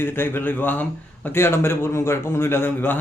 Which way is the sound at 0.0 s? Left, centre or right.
Left.